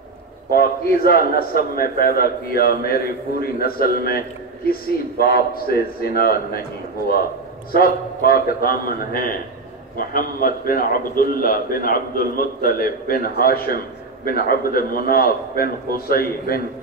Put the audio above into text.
पाकीज़ा नस्ब में पैदा किया, मेरी पूरी नस्ल में किसी बाप से ज़िना नहीं हुआ, सब पाक दामन हैं। मोहम्मद बिन अब्दुल्ला बिन अब्दुल मुत्तलिब बिन हाशिम बिन अब्द मुनाफ बिन कुसई बिन।